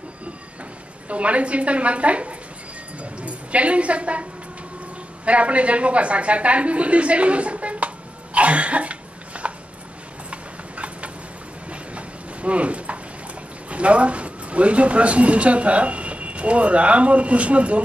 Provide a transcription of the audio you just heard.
तो मनन चिंतन मंथन चल नहीं सकता। फिर अपने जन्मों का साक्षात्कार भी बुद्धि से नहीं हो सकता। बाबा, वही जो प्रश्न पूछा था वो राम और कृष्ण दोनों।